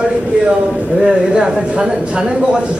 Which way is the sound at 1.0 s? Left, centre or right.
Right.